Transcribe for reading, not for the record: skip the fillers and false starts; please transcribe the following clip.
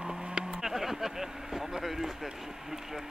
Han med høyere budsjett.